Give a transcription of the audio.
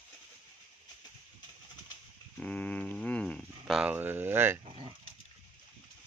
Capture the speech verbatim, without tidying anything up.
อืมเปล่าเอ้ย